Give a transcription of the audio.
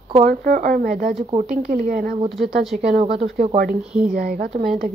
Cornflour और मैदा जो coating के लिए है ना, वो तो जितना चिकन होगा तो उसके अकॉर्डिंग ही जाएगा। तो मैंने।